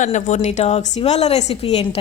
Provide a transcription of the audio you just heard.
Annapurni talks. ఇవాళ recipe ఏంటంటే